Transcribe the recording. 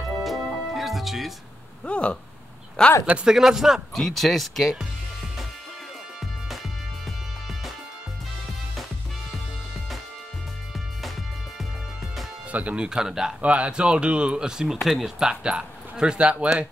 Here's the cheese. Oh. All right, let's take another snap. DJ Skate. It's like a new kind of dive. All right, let's all do a simultaneous back dive. First that way.